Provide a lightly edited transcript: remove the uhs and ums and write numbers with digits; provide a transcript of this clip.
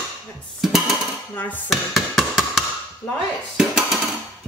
That's nice and light.